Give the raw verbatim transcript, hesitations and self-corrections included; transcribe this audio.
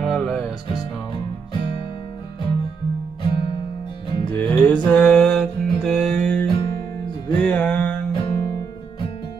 Alaska snows, and days ahead and days behind.